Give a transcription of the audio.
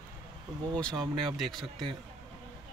वो सामने आप देख सकते हैं।